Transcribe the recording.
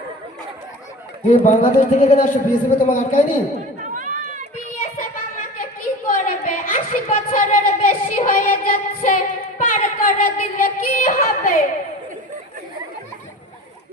তুমি বাংলাদেশ থেকে এখানে আসছো, বিএসএফ তোমাকে আটকায়নি? বিএসএফ আমাকে কি করবে? 80 বছরের বেশি হয়ে যাচ্ছে, পার করে দিলে কি হবে?